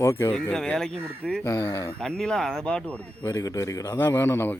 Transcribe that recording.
எங்க வேலைக்கும் கொடுத்து தண்ணிலாம் அதை பாட்டு ஓடுது. Very good, very good. அதான் வேணும் நமக்கு.